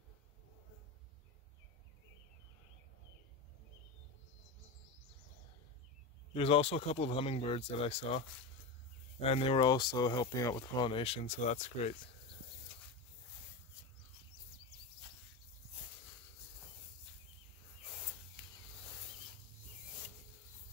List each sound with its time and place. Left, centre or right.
6.3 s speech: left
9.2 s speech: left
18.4 s a sound: centre